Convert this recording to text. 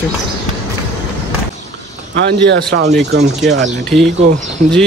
ہاں جی، السلام علیکم، کی حال نیں؟ ٹھیک ہو جی؟